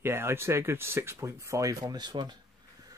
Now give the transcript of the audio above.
Yeah, I'd say a good 6.5 on this one.